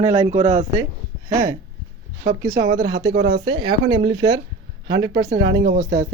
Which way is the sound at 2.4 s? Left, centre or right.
Centre.